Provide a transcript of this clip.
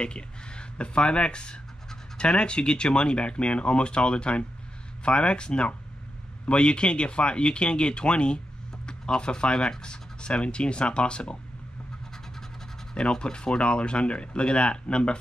Ticket. The 5X, 10X, you get your money back, man, almost all the time. 5X, no. Well, you can't get 5, you can't get 20 off of 5X. 17, it's not possible. They don't put $4 under it. Look at that, number.